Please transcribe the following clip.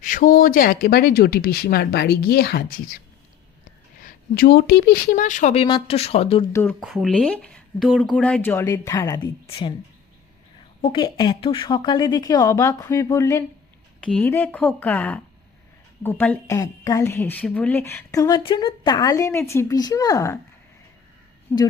সোজা একেবারে জটি পিসিমার বাড়ি গিয়ে হাজির। জটি পিসিমা সবেমাত্র সদর দোর খুলে দোরগোড়ায় জলের ধারা দিচ্ছেন। ওকে এত সকালে দেখে অবাক হয়ে বললেন, কে রে খোকা? গোপাল একগাল হেসে বললে, তোমার জন্য তাল এনেছি পিসিমা।